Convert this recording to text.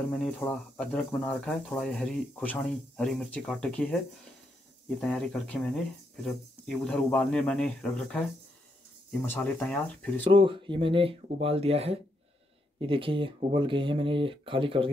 मैंने थोड़ा अदरक बना रखा है, थोड़ा ये हरी खुशानी हरी मिर्ची काट रखी है, ये तैयारी करके मैंने। फिर ये उधर उबालने मैंने रख रखा है, ये मसाले तैयार। फिर इसको ये मैंने उबाल दिया है, ये देखिए ये उबल गए हैं, मैंने ये खाली कर दिया।